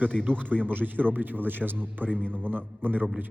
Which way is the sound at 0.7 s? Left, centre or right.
Right.